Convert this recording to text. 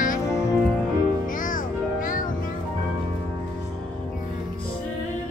No, no, no.